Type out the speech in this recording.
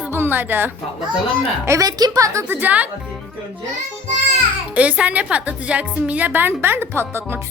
Bunları. Patlatalım mı? Evet, kim patlatacak? Patlatayım ilk önce. Sen ne patlatacaksın Mila? Ben de patlatmak.